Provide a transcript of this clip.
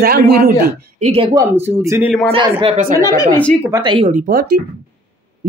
Yangu irudi, ingekuwa mzuri. Si nilimwambia anipee pesa, akakataa. Na mimi sikupata hiyo ripoti.